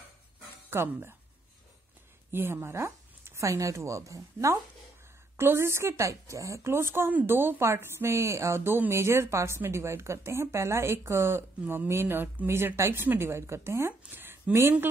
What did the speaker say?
comb. ये हमारा finite verb है। Now closes के टाइप क्या है? क्लोज को हम दो पार्ट्स में, दो मेजर पार्ट्स में डिवाइड करते हैं। पहला एक मेजर टाइप्स में डिवाइड करते हैं, मेन।